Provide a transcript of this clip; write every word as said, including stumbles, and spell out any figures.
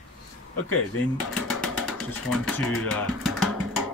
Okay, then just want to uh,